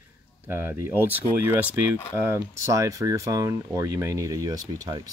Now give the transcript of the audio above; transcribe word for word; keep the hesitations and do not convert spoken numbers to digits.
uh, the old school U S B, um, side for your phone, or you may need a U S B type